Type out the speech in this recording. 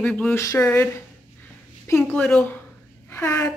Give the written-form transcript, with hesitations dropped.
Blue shirt, pink little hat.